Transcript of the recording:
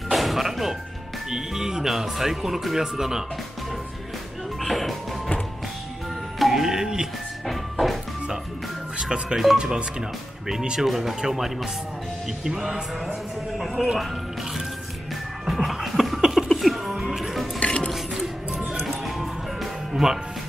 からのいいな、最高の組み合わせだな。さあ、串カツ界で一番好きな紅生姜が今日もあります。いきます。うまい。